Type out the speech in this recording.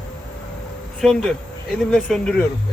Söndü. Elimle söndürüyorum.